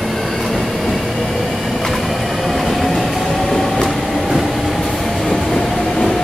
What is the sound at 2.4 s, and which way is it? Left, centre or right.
Train, centre.